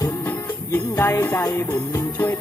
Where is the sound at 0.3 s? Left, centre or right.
Left.